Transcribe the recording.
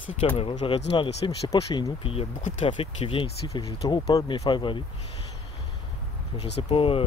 De caméra. J'aurais dû en laisser, mais c'est pas chez nous. Puis il y a beaucoup de trafic qui vient ici, fait que j'ai trop peur de me faire voler. Je sais pas.